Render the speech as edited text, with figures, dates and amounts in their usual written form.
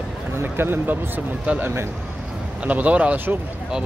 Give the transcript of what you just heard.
إحنا هنتكلم بقى، بص، بمنتهى الأمانة، أنا بدور على شغل.